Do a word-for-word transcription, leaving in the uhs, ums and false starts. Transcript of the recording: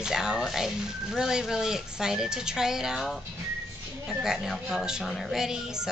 Out. I'm really, really excited to try it out. I've got nail polish on already, so.